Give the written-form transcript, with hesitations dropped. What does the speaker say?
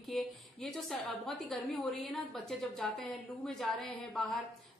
देखिए, ये जो बहुत ही गर्मी हो रही है ना, बच्चे जब जाते हैं लू में जा रहे हैं बाहर,